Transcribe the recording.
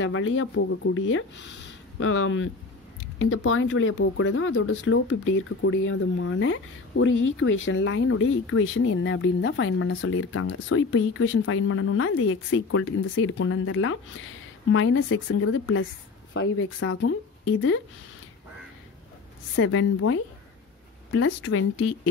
வழியாக போகக்கூடிய, இந்த பாயிண்ட் வழியாக போகக்கூடாதும் அதோட ஸ்லோப் இப்படி இருக்கக்கூடிய விதமான ஒரு ஈக்குவேஷன், லைனுடைய ஈக்குவேஷன் என்ன அப்படின்னு தான் ஃபைன் பண்ண சொல்லியிருக்காங்க. ஸோ இப்போ ஈக்குவேஷன் ஃபைன் பண்ணணும்னா இந்த எக்ஸ் ஈக்குவல் இந்த சைடு கொண்டு வந்துடலாம். மைனஸ் எக்ஸுங்கிறது ப்ளஸ் 5x ஆகும். இது 7y plus 28.